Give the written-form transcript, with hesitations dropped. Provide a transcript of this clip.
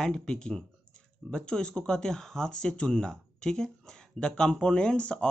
Hand picking, बच्चों इसको कहते हैं हाथ से चुनना, ठीक है। The components.